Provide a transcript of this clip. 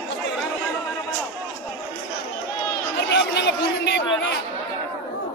Arep menang ngebulu nih, Bung.